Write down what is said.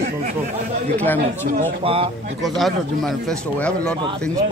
Also the climate change. Because out of the manifesto, we have a lot of things.